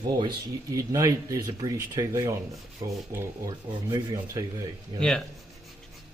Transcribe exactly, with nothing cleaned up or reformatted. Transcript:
Voice, you, you'd know there's a British T V on or, or, or, or a movie on T V. You know? Yeah.